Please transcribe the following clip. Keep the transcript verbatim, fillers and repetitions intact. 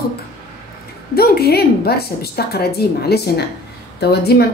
Donc هام برشا باش تقرا ديما. علاش أنا توا ديما؟